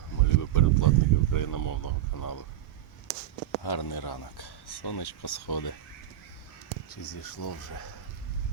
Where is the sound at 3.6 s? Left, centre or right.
Left.